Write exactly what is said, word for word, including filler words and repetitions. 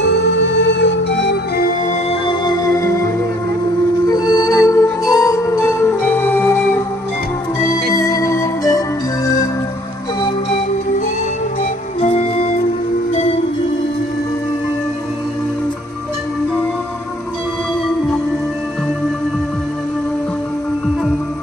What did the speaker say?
Красиво, да?